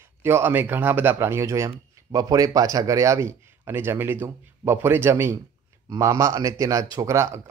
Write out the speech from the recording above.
ત્યાં અમે ઘણા બધા પ્રાણીઓ જોયા. બપોરે પાછા ઘરે આવી અને જમી લીધું. બપોરે જમી મામા અને તેના છોકરા.